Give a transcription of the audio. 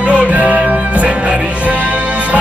Údolí, chcem tady žít.